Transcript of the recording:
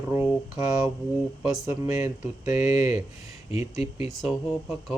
rogā vūpasamentu te. Itipi so bhagavā.